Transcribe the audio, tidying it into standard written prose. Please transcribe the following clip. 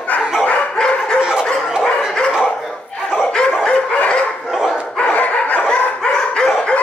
(no speech)